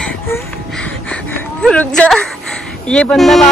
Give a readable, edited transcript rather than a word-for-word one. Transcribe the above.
रुक जा, ये बंदा।